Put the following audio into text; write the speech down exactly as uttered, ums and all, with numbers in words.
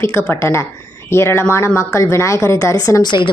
சமர்ப்பிக்கப்பட்டன. ஏராளமான மக்கள் விநாயகரை தரிசனம் செய்து.